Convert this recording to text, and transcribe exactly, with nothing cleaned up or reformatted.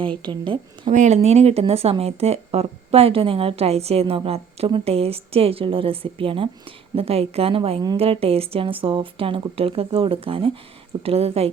ആയിട്ടുണ്ട്. അപ്പോൾ ഇളനീര് കിട്ടുന്ന സമയത്ത് ഉറപ്പായിട്ടും നിങ്ങൾ ട്രൈ ചെയ്ത് നോക്കണം. അത്രക്കും ടേസ്റ്റി ആയിട്ടുള്ള റെസിപ്പിയാണ് ഇത്. കഴിക്കാനും ഭയങ്കര ടേസ്റ്റിയാണ്, സോഫ്റ്റാണ്. കുട്ടികൾക്കൊക്കെ കൊടുക്കാൻ, കുട്ടികൾക്ക് കഴി.